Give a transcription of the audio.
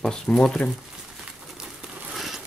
Посмотрим,